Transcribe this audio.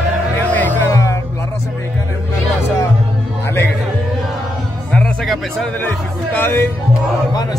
La comunidad mexicana, la raza mexicana es una raza alegre. Una raza que a pesar de las dificultades, hermano,